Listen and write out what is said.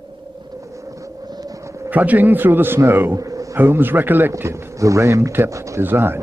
Trudging through the snow, Holmes recollected the Raim-Tep design.